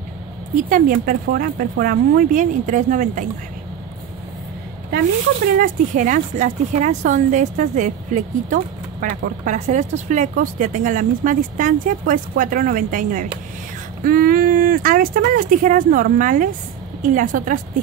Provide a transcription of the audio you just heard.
Y también perfora, perfora muy bien y $3.99. También compré las tijeras. Las tijeras son de estas de flequito. Para hacer estos flecos ya tengan la misma distancia, pues $4.99. A ver, estaban las tijeras normales y las otras